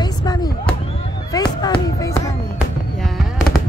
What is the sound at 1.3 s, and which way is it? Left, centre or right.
Speech, centre.